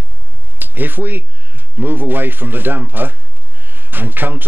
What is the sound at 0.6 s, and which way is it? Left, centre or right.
Speech, right.